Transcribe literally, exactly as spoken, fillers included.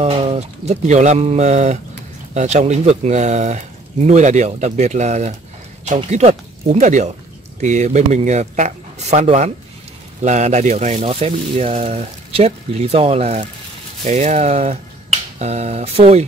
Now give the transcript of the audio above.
Rất nhiều năm trong lĩnh vực nuôi đà điểu, đặc biệt là trong kỹ thuật úm đà điểu, thì bên mình tạm phán đoán là đà điểu này nó sẽ bị chết vì lý do là cái phôi.